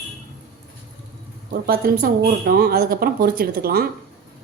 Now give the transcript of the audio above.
ஒரு 10 நிமிஷம் ஊறட்டும். அதுக்கப்புறம் பொரிச்சு எடுத்துக்கலாம்.